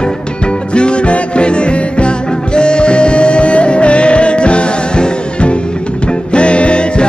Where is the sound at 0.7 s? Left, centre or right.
Left.